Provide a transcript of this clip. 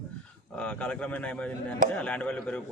కాలక్రమేణా ఏమైందంటే land value పెరిగిపోవడం.